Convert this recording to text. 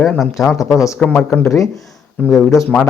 ನಮ್ಮ ಚಾನಲ್ ತಪ್ಪ ಸಬ್ಸ್ಕ್ರೈಬ್ ಮಾಡ್ಕೊಂಡ್ರಿ, ನಿಮಗೆ ವೀಡಿಯೋಸ್ ಮಾಡಿ.